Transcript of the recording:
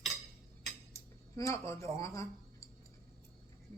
Norqv dorc njorngz aqv.